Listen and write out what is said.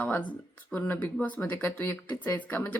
आवाज पूर्ण बिग बॉसमध्ये काय तू एकटीच आहेस का? म्हणजे.